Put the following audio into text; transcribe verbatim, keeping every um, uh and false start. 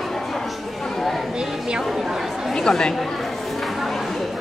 呢個靚。